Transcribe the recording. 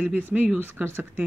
भी इसमें यूज़ कर सकते हैं।